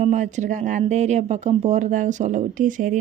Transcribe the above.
வச்சுருக்காங்க. அந்த ஏரியா பக்கம் போகிறதாக சொல்ல விட்டு சரி.